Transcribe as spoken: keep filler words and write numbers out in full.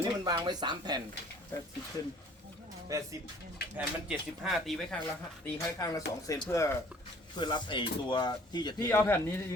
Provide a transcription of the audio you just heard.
นี่มันวางไว้สามแผ่น แปดสิบเซน แปดสิบแผ่นมันเจ็ดสิบห้าตีไว้ข้างละห้าตีไว้ข้างละสองเซนเพื่อเพื่อรับไอ้ตัวที่จะเท พี่เอาแผ่นนี้